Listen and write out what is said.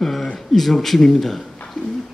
이석춘입니다.